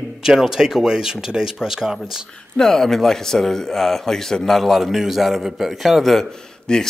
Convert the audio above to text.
General takeaways from today's press conference? No, I mean, like I said, like you said, not a lot of news out of it, but kind of the